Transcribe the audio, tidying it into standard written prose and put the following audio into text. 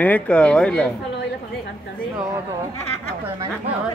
Muñeca, baila. Solo baila con canta. No, no.